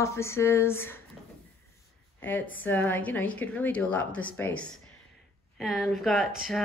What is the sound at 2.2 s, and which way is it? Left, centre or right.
A woman's voice, centre.